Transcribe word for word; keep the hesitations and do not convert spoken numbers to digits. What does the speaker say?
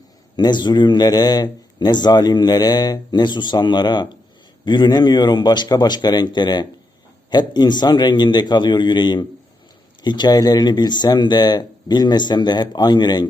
Ne zulümlere, ne zalimlere, ne susanlara. Bürünemiyorum başka başka renklere. Hep insan renginde kalıyor yüreğim. Hikayelerini bilsem de, bilmesem de hep aynı renk.